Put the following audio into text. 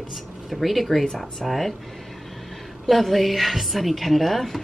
It's 3 degrees outside. Lovely sunny Canada.